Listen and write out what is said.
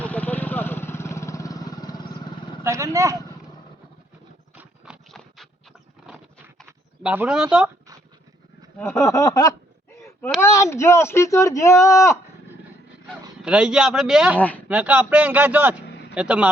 સગન ને બાબુડો નતો. જો અસલી ચોર જો રહી ગયા આપણે બે, નકા આપણે અંગા જોત એ તો.